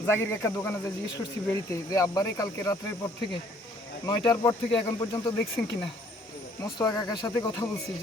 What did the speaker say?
জাকির কাকা দোকানে যে জিজ্ঞেস করছি বেরিতে যে আব্বারে কালকে রাত্রের পর থেকে 9টার পর থেকে এখন পর্যন্ত দেখছেন কিনা। মোস্তফা কাকার সাথে কথা বলছি।